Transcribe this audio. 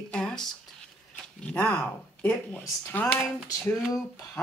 Asked. Now it was time to